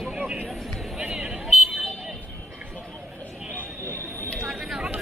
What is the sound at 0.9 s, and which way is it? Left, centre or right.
Music, centre.